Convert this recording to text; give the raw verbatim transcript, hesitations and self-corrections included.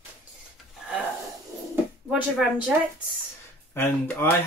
Uh, Roger Ramjet. And I.